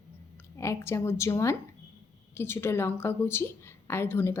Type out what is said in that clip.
1 চামচ জোয়ান, কিছুটা লঙ্কা কুচি আর ধনে।